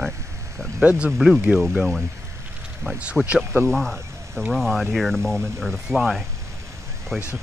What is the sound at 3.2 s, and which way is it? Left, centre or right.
Speech, centre.